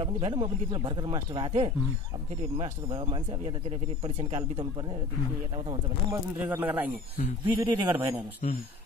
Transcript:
पनि भएन, म पनि त्यति बेला भर्खर मास्टर भएको थिएँ। अब फेरि मास्टर भयो मान्छे, अब यतातिर फेरि परीक्षणकाल बिताउनु पर्ने, यताउता हुन्छ भने म पनि रेकर्ड नगरेर आइने। दुईचोटि रेकर्ड भएन हेर्नुहोस्।